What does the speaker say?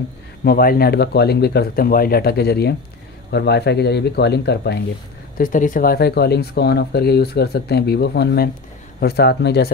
Mobile network calling भी कर सकते हैं मोबाइल डाटा के ज़रिए, और वाईफाई के ज़रिए भी कॉलिंग कर पाएंगे। तो इस तरीके से वाईफाई कॉलिंग्स को ऑन ऑफ करके यूज़ कर सकते हैं वीवो फ़ोन में। और साथ में जैसे।